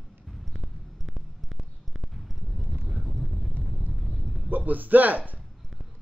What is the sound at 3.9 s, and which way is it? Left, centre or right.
Bow-wow, centre.